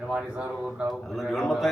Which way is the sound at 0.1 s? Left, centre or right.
Centre.